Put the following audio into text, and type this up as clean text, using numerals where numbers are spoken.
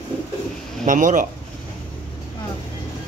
Mamoro.